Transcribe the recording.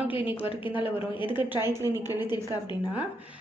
Clinic வரைக்கும் தான் வரும். எதுக்கு ட்ரை கிளினிக் எழுதியிருக்கு அப்படின்னா,